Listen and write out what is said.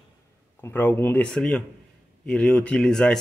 Comprar algum desse ali, ó, e reutilizar.